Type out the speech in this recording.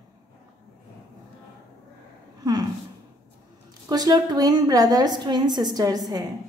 कुछ लोग twin brothers, twin sisters है।